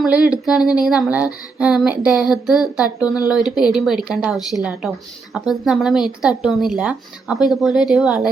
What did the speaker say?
നമ്മൾ എടുക്കുകയാണെന്നുണ്ടെങ്കിൽ നമ്മളെ ദേഹത്ത് തട്ടുമെന്നുള്ള ഒരു പേടിയും പേടിക്കേണ്ട ആവശ്യമില്ല കേട്ടോ. അപ്പോൾ ഇത് നമ്മളെ മേത്ത് തട്ടുമൊന്നുമില്ല. അപ്പോൾ ഇതുപോലെ ഒരു